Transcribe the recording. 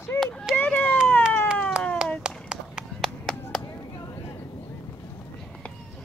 She did it!